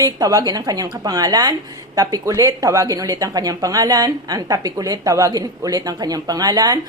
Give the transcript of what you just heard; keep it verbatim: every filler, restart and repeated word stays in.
Tawagin ang kanyang kapangalan. Tapik ulit, tawagin ulit ang kanyang pangalan. Ang tapik ulit, tawagin ulit ang kanyang pangalan.